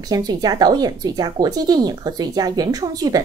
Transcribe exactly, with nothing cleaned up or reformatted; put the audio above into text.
片最佳导演、最佳国际电影和最佳原创剧本。